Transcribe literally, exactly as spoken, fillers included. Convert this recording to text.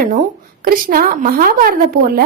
கிருஷ்ணா மகாபாரத போர்ல.